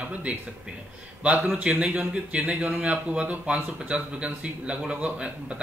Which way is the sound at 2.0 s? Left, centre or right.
Right.